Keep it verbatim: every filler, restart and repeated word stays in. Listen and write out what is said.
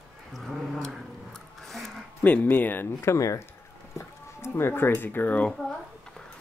Min Min, come here. Come here, crazy girl.